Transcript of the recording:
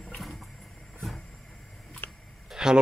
Hello.